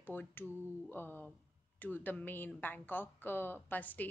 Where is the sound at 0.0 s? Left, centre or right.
Left.